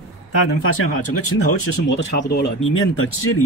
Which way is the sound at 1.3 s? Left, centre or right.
Left.